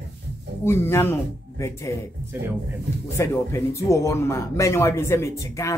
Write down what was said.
Wonya no bɛtɛɛ. Sɛdeɛ wopɛ no. Sɛdeɛ wopɛ no. Nti wɔ hɔnom a, mɛnyɛ w'adwene sɛ mete Ghana.